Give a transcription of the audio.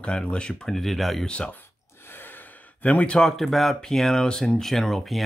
Unless you printed it out yourself. Then we talked about pianos in general.